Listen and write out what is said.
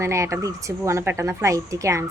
ഏട്ടൻ തിരിച്ചു പോവാണ്. പെട്ടെന്ന് ഫ്ലൈറ്റ് ക്യാൻസൽ.